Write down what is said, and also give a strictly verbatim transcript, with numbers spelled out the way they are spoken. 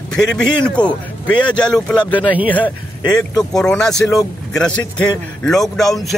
फिर भी इनको पेयजल उपलब्ध नहीं है। एक तो कोरोना से लोग ग्रसित थे, लॉकडाउन से।